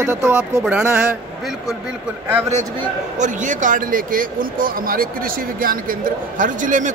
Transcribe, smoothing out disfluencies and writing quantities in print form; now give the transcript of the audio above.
तत्व आपको बढ़ाना है। बिल्कुल बिल्कुल, एवरेज भी। और ये कार्ड लेके उनको हमारे कृषि विज्ञान केंद्र हर जिले में।